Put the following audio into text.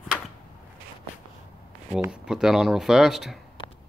We'll put that on real fast.